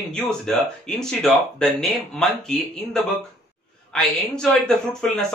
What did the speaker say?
Used instead of the name monkey in the book. I enjoyed the fruitfulness.